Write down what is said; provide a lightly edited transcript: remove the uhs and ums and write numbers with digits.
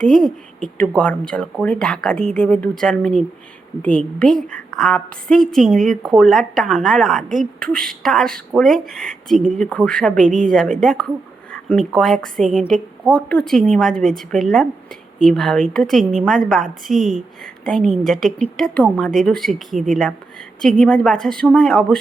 দিয়ে একটু গরম জল করে ঢাকা দিয়ে দেবে 2-4 মিনিট। দেখবে আপসেই চিংড়ির খোলা টানার আগেই ঠুস ঠাস করে চিংড়ির খোসা বেরিয়ে যাবে। দেখো আমি কয়েক সেকেন্ডে কত চিংড়ি মাছ বেছে ফেললাম। এভাবেই তো চিংড়ি মাছ বাছি, তাই নিনজা টেকনিকটা তোমাদেরও শিখিয়ে দিলাম। চিংড়ি মাছ বাছার সময় অবশ্যই।